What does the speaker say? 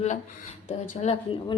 তো চলো এখন।